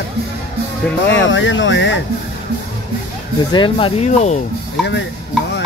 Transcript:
Pero no, ella no es. Ese es el marido. Ella me, no.